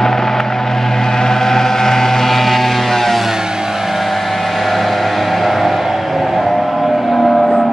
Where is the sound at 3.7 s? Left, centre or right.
Centre.